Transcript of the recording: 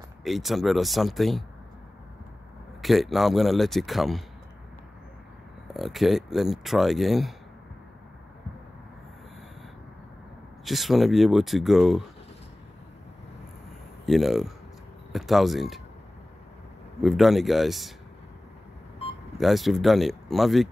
800 or something. Okay, now I'm gonna let it come. Okay, let me try again. Just want to be able to go, you know, 1,000. We've done it, guys. Guys, we've done it. Mavic.